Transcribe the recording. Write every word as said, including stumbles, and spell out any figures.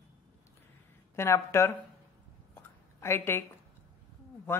Then after I take one.